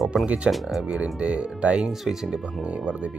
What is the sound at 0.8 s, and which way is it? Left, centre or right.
Speech, centre.